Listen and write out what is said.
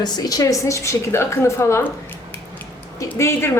İçerisine hiçbir şekilde akını falan değdirmeden.